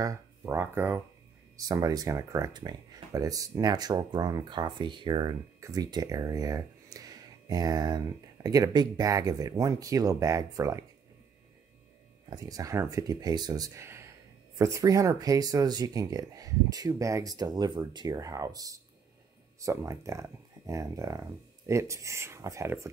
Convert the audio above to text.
Barako. Somebody's going to correct me. But it's natural grown coffee here in Cavite area. And I get a big bag of it, 1 kilo bag for like, I think it's 150 pesos. For 300 pesos, you can get 2 bags delivered to your house. Something like that. And I've had it for